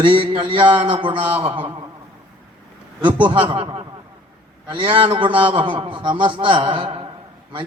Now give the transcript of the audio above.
శ్రీ కళ్యాణ గుణావహం రిపుహరం. కళ్యాణ గుణావహం సమస్త.